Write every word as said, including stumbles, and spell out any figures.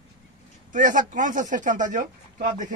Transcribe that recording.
तो ऐसा कौन सा सिस्टम था जो, तो आप देखें।